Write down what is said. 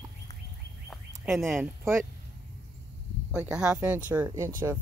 And then put like a half inch or inch of